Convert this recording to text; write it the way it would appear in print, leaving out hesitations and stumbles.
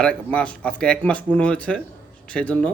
আর এক মাস, আজকে এক মাস পূর্ণ হয়েছে, সেই জন্য।